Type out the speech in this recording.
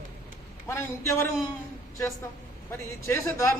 మనం ఇంకెవరు చేస్తాం? మరి ఈ చేసే దారుణం.